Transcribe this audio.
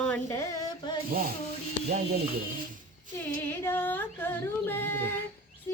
ஆண்ட பதிகொடி தேடா கரும.